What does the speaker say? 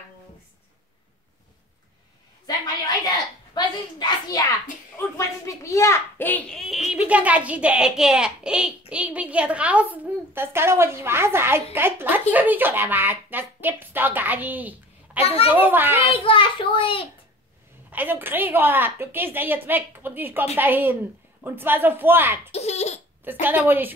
Sag mal, Leute, was ist denn das hier? Und was ist mit mir? Ich bin ja gar nicht in der Ecke. Ich bin hier draußen. Das kann doch wohl nicht wahr sein. Kein Platz für mich oder was? Das gibt's doch gar nicht. Also sowas. Gregor schuld. Also Gregor, du gehst da jetzt weg und ich komm dahin. Und zwar sofort. Das kann doch wohl nicht